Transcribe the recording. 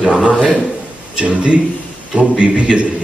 जाना है जल्दी तो बीबी के जरिए।